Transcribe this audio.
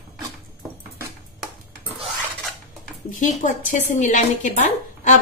घी को अच्छे से मिलाने के बाद अब